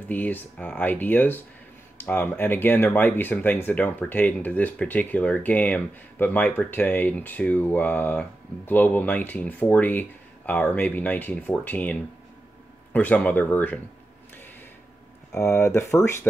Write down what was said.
These ideas. And again, there might be some things that don't pertain to this particular game, but might pertain to Global 1940 or maybe 1914 or some other version. The first